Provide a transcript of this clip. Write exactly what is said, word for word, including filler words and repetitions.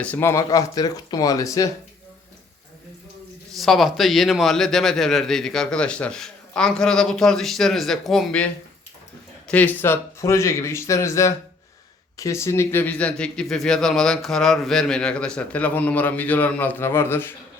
Mamak, Ahdere, Kutlu Mahallesi. Sabah da Yeni Mahalle Demetevler'deydik arkadaşlar. Ankara'da bu tarz işlerinizde kombi, tesisat, proje gibi işlerinizde kesinlikle bizden teklif ve fiyat almadan karar vermeyin arkadaşlar. Telefon numaram videolarımın altına vardır.